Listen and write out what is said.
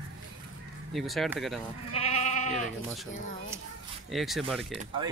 ये साइड तक करना। ये देखिए माशाल्लाह, एक से बढ़ के।